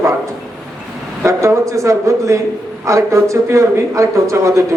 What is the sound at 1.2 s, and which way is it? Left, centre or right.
A woman's voice, right.